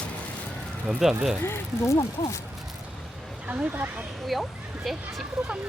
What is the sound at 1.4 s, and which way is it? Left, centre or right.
Speech, left.